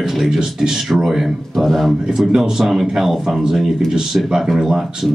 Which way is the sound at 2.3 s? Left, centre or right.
Centre.